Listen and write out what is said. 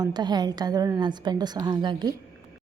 ಅಂತ ಹೇಳ್ತಾಯಿದ್ರು ನನ್ನ ಹಸ್ಬೆಂಡು. ಸೊ ಹಾಗಾಗಿ.